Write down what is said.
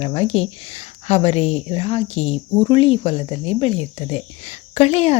ಅವರೆ, ರಾಗಿ, ಉರುಳಿ ಹೊಲದಲ್ಲಿ ಬೆಳೆಯುತ್ತದೆ. ಕಳೆಯ.